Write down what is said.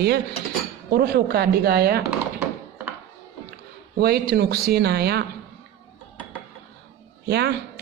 Quruxuu kaa dhigayaa, whitening ku siinayaa yaa.